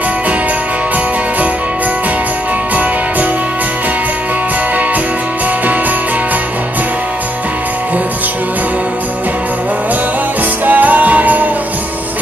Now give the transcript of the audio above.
The truck stops.